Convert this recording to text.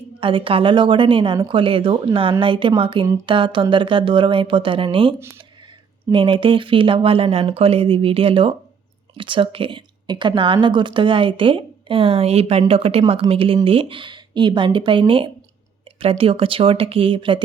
అది కలలో కూడా నేను అనుకోలేదు నాన్న అయితే మాకు ఇంత తొందరగా దూరం అయిపోతారని. నేనైతే ఫీల్ అవ్వాలని అనుకోలేదు ఈ వీడియోలో. It's okay. ఇక నాన్న గుర్తుగా అయితే ఈ బండి ఒకటే మాకు మిగిలింది. ఈ బండి పైనే ప్రతి ఒక్క చోటకి, ప్రతి